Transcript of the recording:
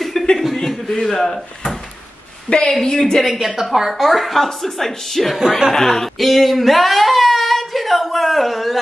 You didn't need to do that. Babe, you didn't get the part. Our house looks like shit right now. Dude. Imagine a world.